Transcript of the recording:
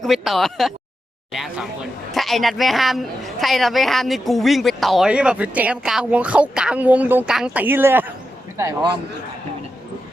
กูไปต่อ แล้วสองคน ถ้าไอ้นัดไม่ห้าม ถ้าไอ้นัดไม่ห้ามนี่กูวิ่งไปต่อยแบบไปแจมกลางวงเข้ากลางวงตรงกลางตีนเลย ไม่ใส่เพราะว่ามึงใช่ไหมเนี่ย